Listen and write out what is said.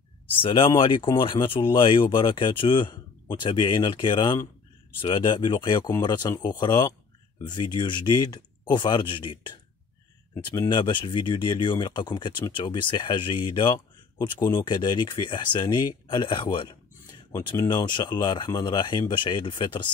السلام عليكم ورحمة الله وبركاته متابعينا الكرام، سعداء بلقياكم مرة أخرى في فيديو جديد وفي عرض جديد. نتمنى باش الفيديو ديال اليوم يلقاكم كتمتعوا بصحة جيدة وتكونوا كذلك في أحسن الأحوال، ونتمنى إن شاء الله الرحمن الرحيم باش عيد الفطر.